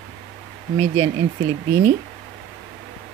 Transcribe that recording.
Made in فلبيني.